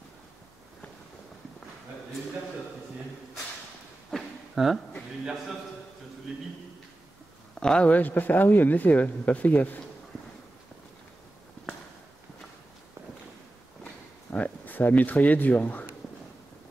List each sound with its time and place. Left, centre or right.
4.1 s a sound: centre
5.2 s a man's voice: centre
7.6 s speech: centre
7.9 s speech: left
14.3 s speech: left